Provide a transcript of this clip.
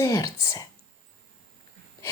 Серце.